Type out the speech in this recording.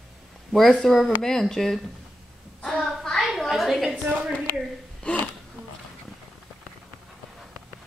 Where's the rubber band, Jude? I think it's over here.